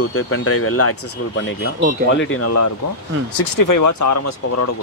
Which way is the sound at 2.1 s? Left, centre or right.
Left.